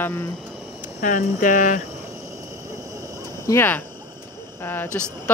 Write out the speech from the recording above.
Just